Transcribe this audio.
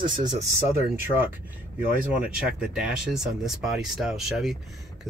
This is a Southern truck. You always want to check the dashes on this body style Chevy, because